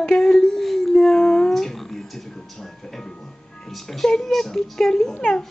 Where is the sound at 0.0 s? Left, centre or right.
Centre.